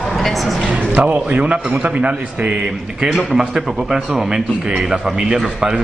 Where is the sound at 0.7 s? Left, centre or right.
Right.